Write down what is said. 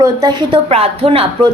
প্রত্যাশিত প্রার্থনা।